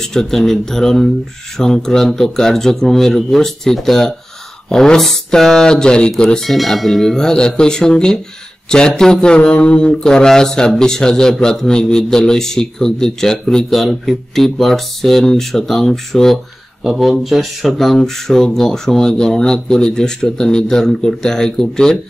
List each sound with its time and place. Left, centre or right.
0.0 s speech: centre
6.5 s speech: centre
16.8 s speech: centre